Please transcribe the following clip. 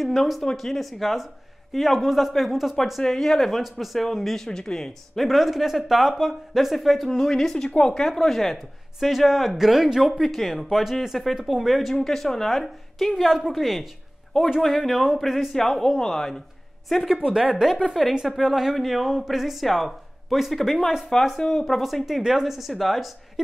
Não estão aqui nesse caso, e algumas das perguntas podem ser irrelevantes para o seu nicho de clientes. Lembrando que nessa etapa deve ser feito no início de qualquer projeto, seja grande ou pequeno. Pode ser feito por meio de um questionário que é enviado para o cliente, ou de uma reunião presencial ou online. Sempre que puder, dê preferência pela reunião presencial, pois fica bem mais fácil para você entender as necessidades e